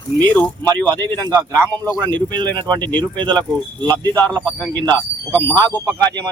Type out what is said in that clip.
మీరు మరియు అదేవిధంగా గ్రామంలో కూడా నిరుపేదలైనటువంటి నిరుపేదలకు లబ్ధిదారుల పథకం కింద ఒక మహా గొప్ప కార్యం.